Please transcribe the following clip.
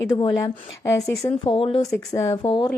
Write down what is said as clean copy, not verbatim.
ഇതുപോലെ സീസൺ 4-ലോ 4.